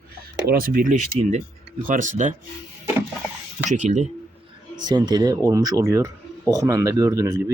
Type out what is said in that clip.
Orası birleştiğinde yukarısı da bu şekilde sentede olmuş oluyor. Okunan da gördüğünüz gibi.